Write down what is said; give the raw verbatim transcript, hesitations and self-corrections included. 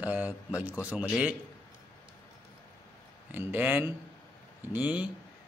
Uh, bagi kosong balik. And then ini.